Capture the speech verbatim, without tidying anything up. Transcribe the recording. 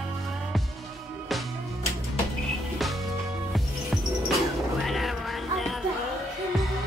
(no speech)